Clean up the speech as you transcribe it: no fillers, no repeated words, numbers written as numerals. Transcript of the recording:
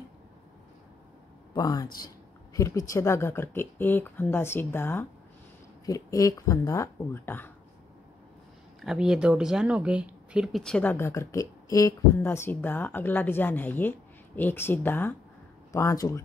5, फिर पीछे धागा करके एक फंदा सीधा, फिर एक फंदा उल्टा। अब ये दो डिजाइन हो गए। फिर पीछे धागा करके एक फंदा सीधा, अगला डिजाइन है ये, एक सीधा, 5 उल्टा।